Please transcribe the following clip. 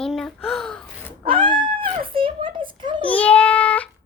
Ah, see what is color? Yeah.